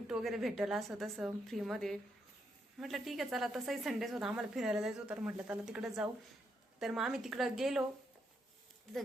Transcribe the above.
वगैरे भेटेल असं तसं फ्रीमध्ये. म्हटलं ठीक आहे चला, तसंही संडेच होता, आम्हाला फिरायला जायचं होतं, तर म्हटलं चला तिकडं जाऊ. तर मग आम्ही तिकडं गेलो. तिथं.